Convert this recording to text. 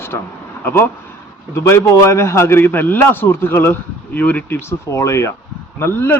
ഇഷ്ടമാണ്. അപ്പോൾ ദുബായ് പോകാൻ ആഗ്രഹിക്കുന്ന എല്ലാ സുഹൃത്തുക്കളും ഈ ഒരു ടിപ്സ് ഫോളോ ചെയ്യുക. നല്ലൊരു.